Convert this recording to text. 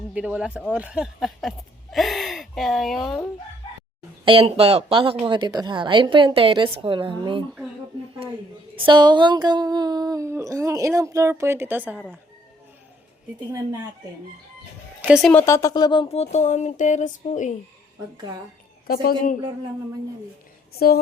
Hindi na wala sa oras. Kaya yun. Ayan pa, pasok po kay Tita Sara. Ayan po yung terrace po namin. Magkaharap na tayo. So, hanggang ilang floor po yun, Tita Sara? Titingnan natin. Kasi matataklaban po itong aming terrace po eh. Pagka, second floor lang naman yan eh. So,